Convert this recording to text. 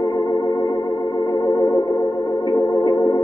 (no speech)